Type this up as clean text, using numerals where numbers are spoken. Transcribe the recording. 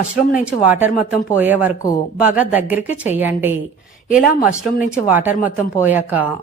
Mushroom నుంచి water మొత్తం పోయే వరకు బాగా దగ్గరికి చేయండి. ఇలా మష్రూమ్ నుంచి వాటర్ మొత్తం పోయాక.